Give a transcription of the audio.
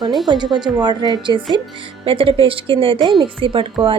కొంచెం కొంచెం water add చేసి మెత్తటి పేస్ట్ కింద అయితే మిక్సీ పట్టుకోవాలి.